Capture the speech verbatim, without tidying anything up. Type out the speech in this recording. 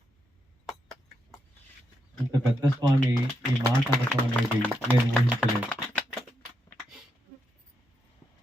ఇంత పెద్ద స్వామి ఈ మాట అనటం అనేది నేను ఊహించలేదు.